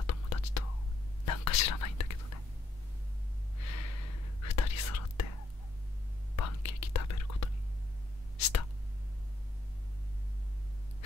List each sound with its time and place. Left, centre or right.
0.0 s whispering: left
3.5 s whispering: left